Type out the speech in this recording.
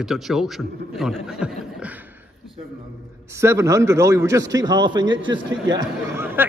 A Dutch auction. Go on. 700. 700. Oh, you will just keep halving it. Just keep, yeah.